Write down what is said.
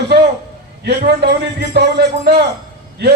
ఎటువంటి అవినీతికి తావు లేకుండా.